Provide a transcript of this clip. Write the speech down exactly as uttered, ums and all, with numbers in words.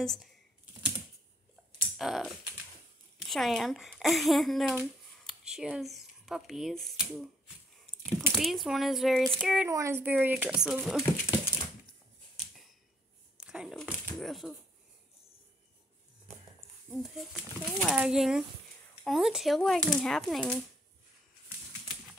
Is uh, Cheyenne, and um, she has puppies, two, two puppies. One is very scared, one is very aggressive. Kind of aggressive. The tail wagging. All the tail wagging happening.